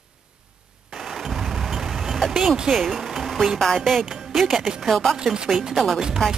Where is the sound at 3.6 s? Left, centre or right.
Centre.